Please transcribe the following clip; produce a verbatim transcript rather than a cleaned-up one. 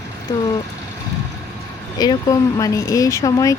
তো এরকম মানে এই সময়।